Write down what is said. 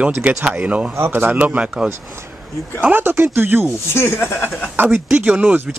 Want to get high, you know, because I love my cows. Am I talking to you? I will dig your nose with.